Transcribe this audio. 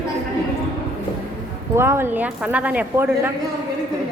ஓவல்லையா சொன்னா தானே போடுன்னா.